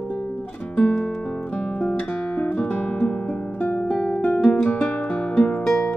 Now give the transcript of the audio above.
(no speech)